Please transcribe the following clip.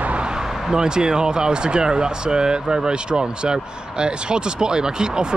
19 and a half hours to go. That's very, very strong. So it's hard to spot him. I keep offering